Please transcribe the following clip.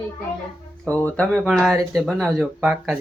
તો તમે પણ આ રીતે બનાવજો પાકા.